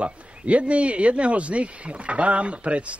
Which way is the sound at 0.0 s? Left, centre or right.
Right.